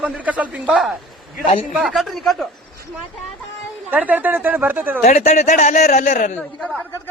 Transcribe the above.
ಬಂದ್ ಹಿಡ್ಕ ಸ್ವಲ್ಪ ಹಿಂಗ್ ಬಾ. ಗಿಡ ಹಿಂಗ್ ಬಾ. ಕಟ್ಟು, ನೀ ಕಟ್ಟು. ತಡಿ ತಡಿ ತಡಿ ತಡಿ, ಬರ್ತೈತೆ. ತಡಿ ತಡಿ ತಡಿ, ಅಲ್ಲೇ ಇರು, ಅಲ್ಲೇ ಇರು, ಅಲ್ಲೇ ಇರು.